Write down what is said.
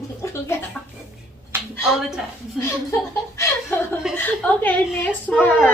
ทุกอย่าง All the time. Okay, next word.